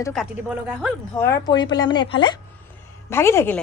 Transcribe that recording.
এইটো কাটি দিব লগা হ'ল, ভৰ পৰি পেলাই মানে এফালে ভাগি থাকিলে।